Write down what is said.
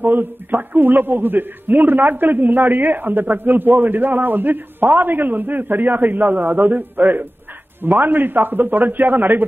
Truck உள்ள போகுது. 3 நாட்களுக்கு முன்னாடியே அந்த ட்ரக்குகள் போக வேண்டியது. ஆனா வந்து பாதைகள் வந்து சரியாக இல்லாத, அதாவது வான்வெளி தாக்குதல் தொடர்ச்சியாக நடைபெற்று.